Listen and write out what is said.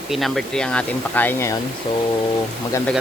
P number 3 ang ating pakain ngayon. So maganda.